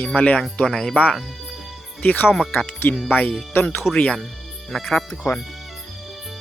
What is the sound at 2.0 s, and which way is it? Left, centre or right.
Speech, left.